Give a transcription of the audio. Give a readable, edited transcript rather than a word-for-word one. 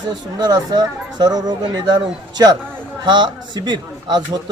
सुंदर असं सर्वरोग निदान उपचार हा शिबिर आज होतो.